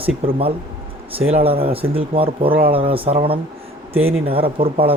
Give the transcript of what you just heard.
பெருமாள், செயலாளராக செந்தில்குமார், பொருளாளராக சரவணன், தேனி நகர பொறுப்பாளர்.